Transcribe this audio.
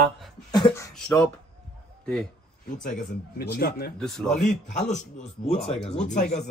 Stopp. D. Uhrzeigersinn. Mit Stadt, ne? Düsseldorf. Walid, hallo. Uhrzeigersinn. Uhrzeigersinn.